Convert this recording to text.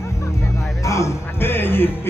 อ้าวเบ้หยิบ